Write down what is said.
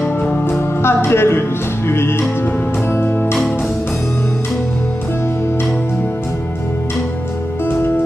A-t-elle une suite?